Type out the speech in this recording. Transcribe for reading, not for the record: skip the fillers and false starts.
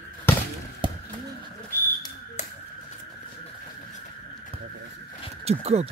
Jegog.